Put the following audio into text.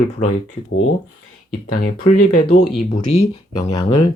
불어일으키고 이 땅의 풀잎에도 이 물이 영향을